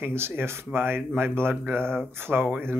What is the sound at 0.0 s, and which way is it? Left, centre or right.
Speech, right.